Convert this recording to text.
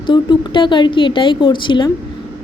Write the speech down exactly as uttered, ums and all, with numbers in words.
তো টুকটাক আর কি এটাই করছিলাম।